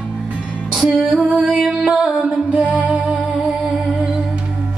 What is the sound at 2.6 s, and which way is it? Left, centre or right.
Music, right.